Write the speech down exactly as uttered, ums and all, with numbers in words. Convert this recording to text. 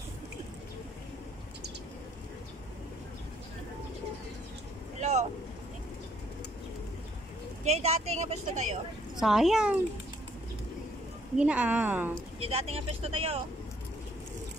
Hello. Jay, dati nga pwesto tayo. Sayang. Sige na ah. Jay, dati nga pwesto tayo.